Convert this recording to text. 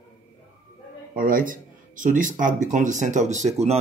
All right, so this arc becomes the center of the circle. Now